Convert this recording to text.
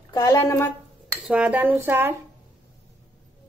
काला नमक स्वादानुसार।